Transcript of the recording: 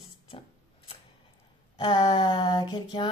Quelqu'un.